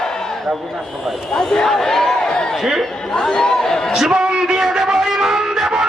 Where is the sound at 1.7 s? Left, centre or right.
Centre.